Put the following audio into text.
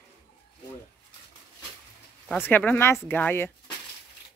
Quase quebrando as gaias.